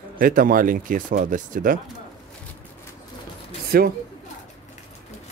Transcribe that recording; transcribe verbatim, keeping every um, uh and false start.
Это маленькие сладости, да? Все.